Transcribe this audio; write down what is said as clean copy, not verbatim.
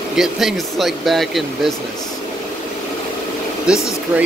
Get things like back in business. This is great.